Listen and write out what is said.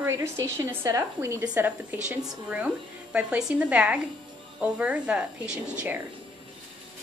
Operator station is set up, we need to set up the patient's room by placing the bag over the patient's chair.